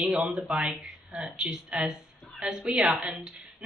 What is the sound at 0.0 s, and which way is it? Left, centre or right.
A woman's voice, centre.